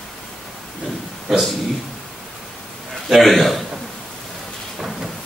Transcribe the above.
And press E. There you go.